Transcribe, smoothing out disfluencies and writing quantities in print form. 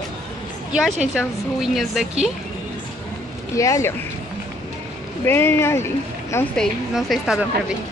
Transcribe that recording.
E ó, gente, as ruínas daqui. E é ali, ó. Bem ali. Não sei se tá dando pra ver.